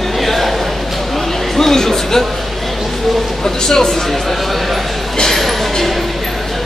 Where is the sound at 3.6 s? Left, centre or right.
Centre.